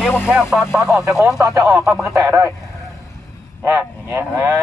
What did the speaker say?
ลี้ยวแคบตอนออกจากโค้งตอนจะออกเอามือแตะได้ เนี่ยอย่างเงี้ย